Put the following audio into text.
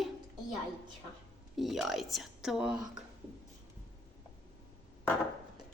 Яйця. Яйця, так.